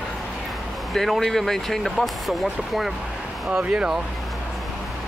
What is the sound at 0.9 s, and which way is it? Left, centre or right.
Speech, centre.